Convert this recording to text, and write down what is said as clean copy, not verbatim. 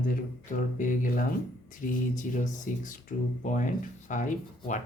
আমাদের উত্তর পেয়ে গেলাম 3062.5 ওয়াট।